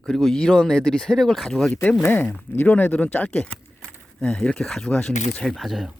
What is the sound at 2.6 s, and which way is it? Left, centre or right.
Speech, left.